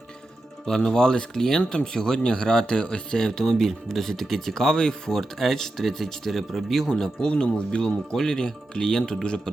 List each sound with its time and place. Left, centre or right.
0.9 s speech: centre
7.3 s speech: left